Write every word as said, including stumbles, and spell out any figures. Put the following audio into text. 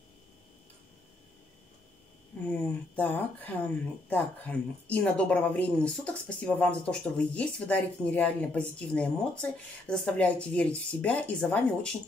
Так, так, Инна, доброго времени суток. Спасибо вам за то, что вы есть. Вы дарите нереально позитивные эмоции, заставляете верить в себя, и за вами очень